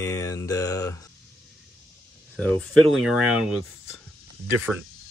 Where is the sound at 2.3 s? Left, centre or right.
Centre.